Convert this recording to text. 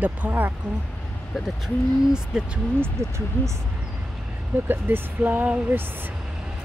The park. Oh. Look at the trees, the trees, the trees. Look at these flowers.